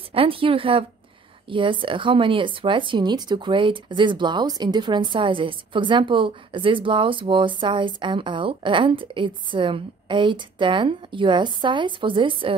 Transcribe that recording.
And here you have, yes, how many threads you need to create this blouse in different sizes. For example, this blouse was size ML and it's 8-10 US size. For this